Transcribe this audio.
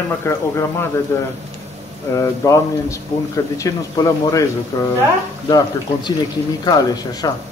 Că o grămadă de doamne îmi spun că de ce nu spălăm orezul, că, Da? Da, că conține chimicale și așa.